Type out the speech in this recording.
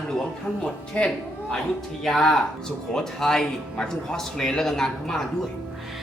หลวงทั้งหมดเช่น อยุธยา สุโขทัยหมายถึง porcelain และก็งานพม่าด้วย